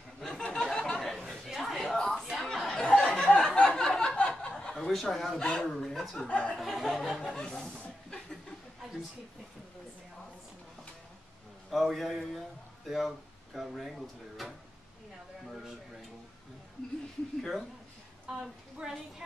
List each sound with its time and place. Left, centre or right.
0.2 s a sound: centre
0.7 s chatter: centre
2.0 s a sound: centre; by 4.7 s left
4.7 s speech: centre
6.2 s speech: left
6.6 s music: centre
7.3 s speech: centre
11.7 s a man's voice: centre
17.4 s music: centre
18.4 s a woman's voice: centre